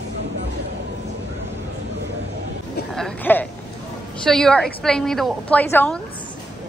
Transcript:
Okay. So you are explaining me the play zones?